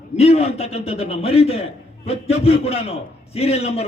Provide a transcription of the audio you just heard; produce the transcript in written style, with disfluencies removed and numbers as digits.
ನೀವು ಅಂತಕ್ಕಂಥದ್ದನ್ನ ಮರೀದೆ ಪ್ರತಿಯೊಬ್ಬರು ಕೂಡ ಸೀರಿಯಲ್ ನಂಬರ್.